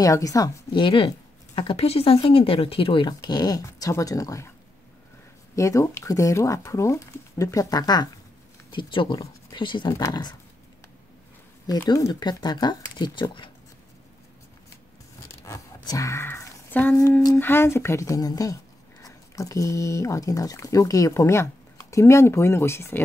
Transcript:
여기서 얘를 아까 표시선 생긴 대로 뒤로 이렇게 접어주는 거예요. 얘도 그대로 앞으로 눕혔다가 뒤쪽으로 표시선 따라서, 얘도 눕혔다가 뒤쪽으로. 자, 짠! 하얀색 별이 됐는데 여기 어디 넣어줄까? 여기 보면 뒷면이 보이는 곳이 있어요.